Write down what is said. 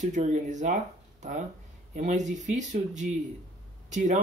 De organizar, tá? É mais difícil de tirar.